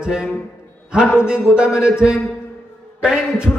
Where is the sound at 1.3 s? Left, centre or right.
Centre.